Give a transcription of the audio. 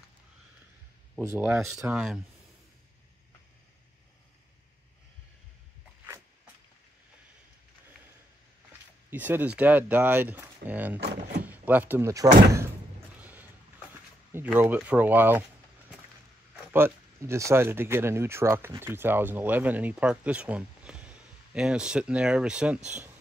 Was the last time. He said his dad died and left him the truck. He drove it for a while, but he decided to get a new truck in 2011, and he parked this one. And it's sitting there ever since.